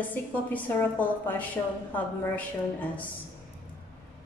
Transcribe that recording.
The sake of his sorrowful passion, have mercy on us.